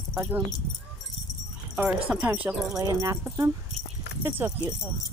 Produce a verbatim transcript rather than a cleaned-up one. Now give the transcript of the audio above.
Hug them. Or sometimes she'll go lay a nap with them. It's so cute though.